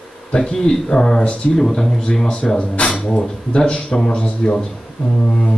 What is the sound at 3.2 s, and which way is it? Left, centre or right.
A man's voice, left.